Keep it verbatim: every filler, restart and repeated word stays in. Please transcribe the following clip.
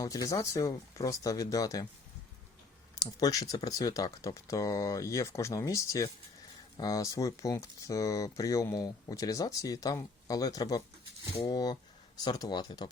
Утилізацію просто віддати. В Польщі це працює так. Тобто є в кожному місті а, свій пункт е, прийому утилізації, там, але треба посортувати. Тобто